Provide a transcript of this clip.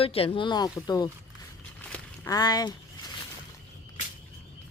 Ces hnub no kuv tus